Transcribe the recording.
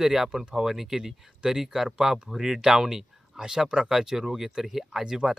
जरी आपण फवारणी केली तरी करपा, भुरी, डावणी अशा प्रकारचे रोग आहे तर हे अजिबात.